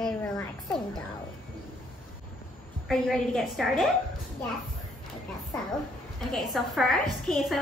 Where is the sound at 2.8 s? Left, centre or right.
Centre.